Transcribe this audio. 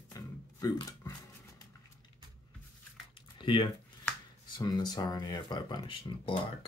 And boot. Here, summon the Saronir by banishing the black.